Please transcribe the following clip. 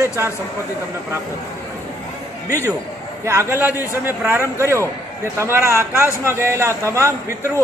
ચાર સંપત્તિ તમને પ્રાપ્ત થતી હોય. બીજું કે આગલા દિવસે મેં પ્રારંભ કર્યો કે તમારા આકાશમાં ગયેલા તમામ પિતૃઓ.